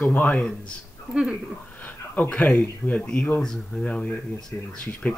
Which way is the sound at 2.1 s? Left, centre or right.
Centre.